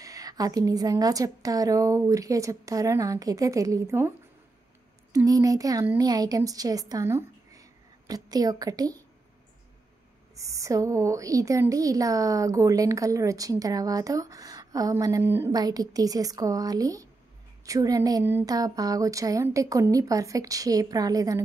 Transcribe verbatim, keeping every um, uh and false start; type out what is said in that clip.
అది నిజంగా చెప్తారో ఊరికే చెప్తారో నాకైతే తెలీదు. నేనైతే అన్ని ఐటమ్స్ చేస్తాను ప్రతి ఒక్కటి. సో ఇదండి, ఇలా గోల్డెన్ కలర్ వచ్చిన తర్వాత మనం బయటికి తీసేసుకోవాలి. చూడండి ఎంత బాగా వచ్చాయో. అంటే కొన్ని పర్ఫెక్ట్ షేప్ రాలేదను.